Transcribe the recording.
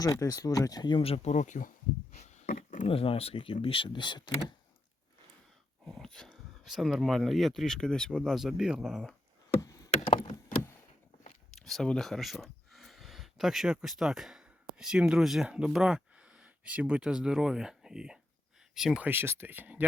Та й служать. Їм вже по років, ну, не знаю скільки, більше 10. От. Все нормально. Є трішки десь вода забігла, але все буде хорошо. Так що якось так. Всім, друзі, добра, всі будьте здорові і всім хай щастить.